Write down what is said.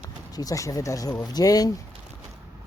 Czyli co się wydarzyło w dzień.